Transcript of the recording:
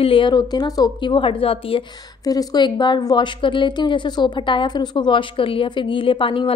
Layer होती है ना सोप की, वो हट जाती है। फिर इसको एक बार वॉश कर लेती हूँ, जैसे सोप हटाया फिर उसको वॉश कर लिया, फिर गीले पानी वाला।